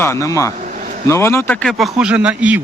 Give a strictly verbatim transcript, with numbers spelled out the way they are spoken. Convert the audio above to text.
нема. Но воно таке похоже на іву.